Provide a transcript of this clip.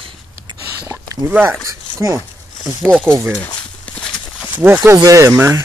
Relax. Come on. Let's walk over here. Walk over here, man.